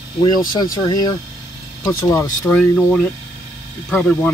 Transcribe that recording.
Wheel sensor here puts a lot of strain on it. You probably want